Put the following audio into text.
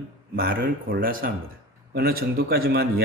말을 골라서 합니다. 어느 정도까지만.